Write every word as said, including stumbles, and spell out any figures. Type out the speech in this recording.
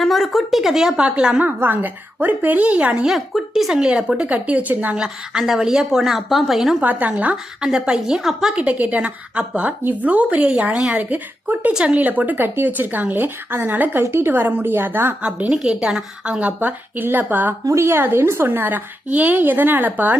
நம்ம ஒரு குட்டி கதையா பார்க்கலாமா? வாங்க. ஒரு பெரிய யானையை குட்டி சங்கிலியில போட்டு கட்டி வச்சிருந்தாங்களாம். அந்த வழியா போன அப்பா பையனும் பார்த்தாங்களாம். அந்த பையன் அப்பா கிட்ட கேட்டானா, அப்பா இவ்வளோ பெரிய யானையா இருக்கு, குட்டி சங்கிலியில போட்டு கட்டி வச்சிருக்காங்களே, அதனால கழட்டிட்டு வர முடியாதா அப்படின்னு கேட்டானா. அவங்க அப்பா இல்லப்பா முடியாதுன்னு சொன்னாராம். ஏன், எதனாலப்பா?